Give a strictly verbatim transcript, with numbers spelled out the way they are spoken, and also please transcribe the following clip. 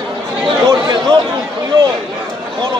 Porque no cumplió con los